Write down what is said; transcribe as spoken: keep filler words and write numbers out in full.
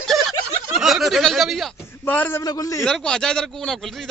इधर को निकल जा भैया, बाहर से अपना खुली। इधर को आजा, इधर को ना खुल रही।